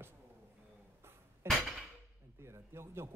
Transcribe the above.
En tiedä, joku.